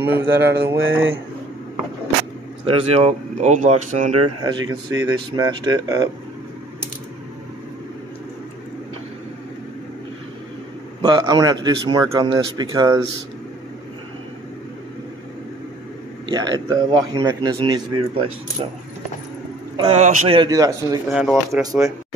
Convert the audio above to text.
Move that out of the way. So there's the old lock cylinder. As you can see, they smashed it up. But I'm gonna have to do some work on this because, yeah, the locking mechanism needs to be replaced. So I'll show you how to do that as soon as I get the handle off the rest of the way.